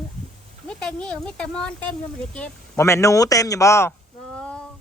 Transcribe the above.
มีแต่งิ้ว มีแต่มอนเต็มอยู่ บ่ได้เก็บ บ่แม่นหนูเต็มอยู่บ่ บ่